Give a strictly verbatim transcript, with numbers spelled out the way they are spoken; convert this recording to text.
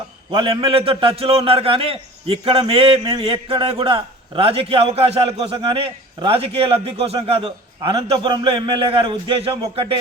వాళ్ళ ఎమ్మెల్యేతో టచ్లో ఉన్నారు. కానీ ఇక్కడ మే మేము ఎక్కడ కూడా రాజకీయ అవకాశాల కోసం కానీ రాజకీయ లబ్ధి కోసం కాదు. అనంతపురంలో ఎమ్మెల్యే గారి ఉద్దేశం ఒక్కటే.